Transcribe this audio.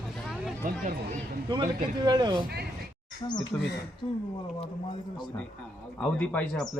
तुम्हाला किती वेळ आहे हो? ते तुम्ही सांगा. अवधी पाहिजे आपल्याला.